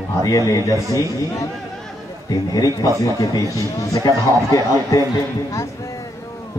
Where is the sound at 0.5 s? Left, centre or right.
Left.